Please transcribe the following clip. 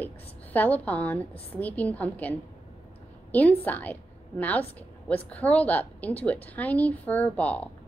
Fell upon the sleeping pumpkin. Inside, Mousekin was curled up into a tiny fur ball.